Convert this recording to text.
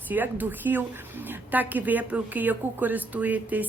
Як духів, так і випивки, яку користуєтесь.